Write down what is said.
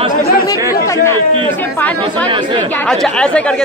अच्छा, ऐसे करके।